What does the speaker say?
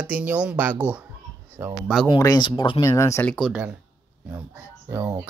Natin yung bago. So, bagong reinforcement sa likod. So,